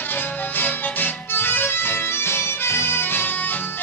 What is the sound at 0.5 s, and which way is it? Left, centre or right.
Music, left.